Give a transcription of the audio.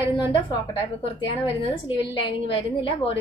വരുന്നുണ്ട്. Frock type കുർത്തിയാണ് വരുന്നത്. സ്ലീവിൽ ലൈനിങ് വരുന്നില്ല. ബോഡി.